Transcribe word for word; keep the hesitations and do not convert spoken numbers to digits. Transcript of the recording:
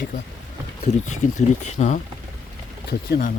비가 들이치긴 들이치나 젖진 않아.